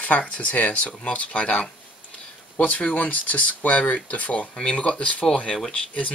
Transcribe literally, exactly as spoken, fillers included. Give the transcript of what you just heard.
Factors here sort of multiplied out. What if we wanted to square root the four? I mean, we've got this four here, which is